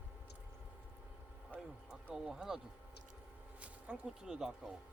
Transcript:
아유, 아까워. 하나도. 한 코트라도 아까워.